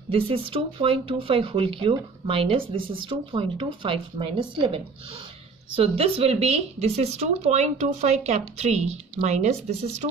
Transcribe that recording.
This is 2.25 whole cube minus this is 2.25 minus 11. So this will be, this is 2.25 cap 3 minus this is